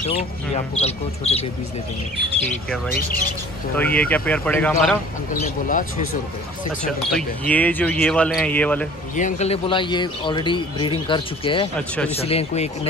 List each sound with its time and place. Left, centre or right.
0.7 s speech: left
3.7 s speech: centre
5.4 s speech: left
6.8 s speech: centre
9.1 s speech: left